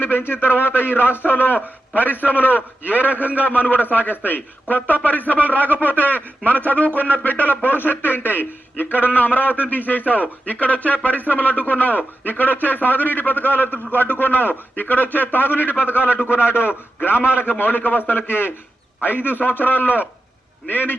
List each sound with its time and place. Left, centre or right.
0.0 s a man's voice: left
5.6 s speech: right
5.9 s a man's voice: left
16.3 s a man's voice: right
16.6 s a man's voice: left